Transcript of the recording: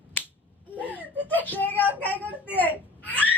तू चटई घेऊन काय करते?